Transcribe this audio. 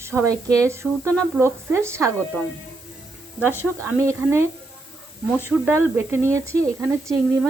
সবাইকে সুলতানা ব্লগসের স্বাগতম। দর্শক, আমি এখানে মসুর ডাল বেটে নিয়েছি। এখানে চিংড়ি।